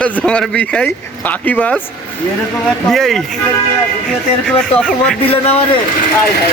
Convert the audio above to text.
আমার বিয়াই ফাঁকি বাস। এরকম একটা বিয়াই। ভিডিওতে এরকম একটা অপবাদ দিলেন আমারে।